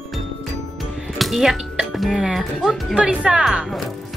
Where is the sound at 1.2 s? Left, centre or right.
Centre.